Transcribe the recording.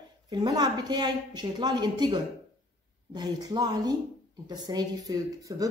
في الملعب بتاعي مش هيطلع لي integer، ده هيطلع لي انت السنة دي في.